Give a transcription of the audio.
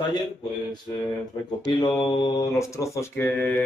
Taller, pues recopilo los trozos que